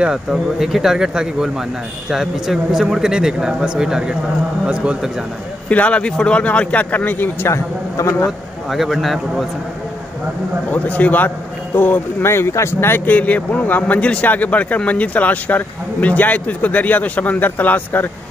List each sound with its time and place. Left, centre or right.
0.0 s a man's voice: centre
5.7 s a man's voice: left
7.4 s a man's voice: left
8.6 s a man's voice: centre
10.7 s a man's voice: left
12.3 s a man's voice: left